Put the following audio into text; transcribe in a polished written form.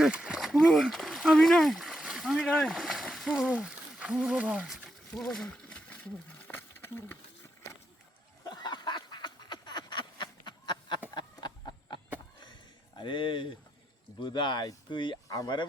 আমি নাই, আমি নাই। ও বাবা, ও বাবা, ও বাবা। আরে বুদাই, তুই আমারে।